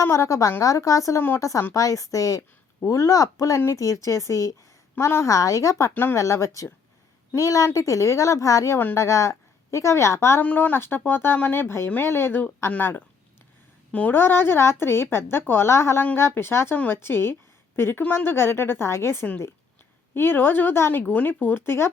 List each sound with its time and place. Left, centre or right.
0.0 s a woman's voice: left
5.9 s speech: left
6.1 s a woman's voice: left
10.4 s speech: left
10.8 s a woman's voice: left
12.0 s a woman's voice: left
14.1 s a woman's voice: left
20.9 s speech: centre; by 21.8 s left